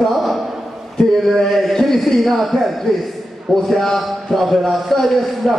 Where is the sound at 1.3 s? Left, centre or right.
Centre.